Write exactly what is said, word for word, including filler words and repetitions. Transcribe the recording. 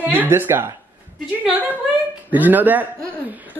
This guy. Did you know that, Blake? Did you know that? Mm-mm.